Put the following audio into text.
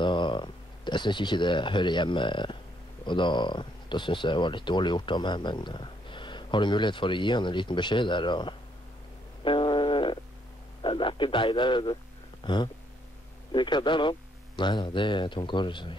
Da Jeg syns ikke det hører hjemme, og da syns jeg det var litt dårlig gjort av meg, men har du mulighet for å gi han en liten beskjed der, og Ja, det er ikke deg det, vet du. Hæ? Du kødder nå? Nei da, det er Tom Kåre som.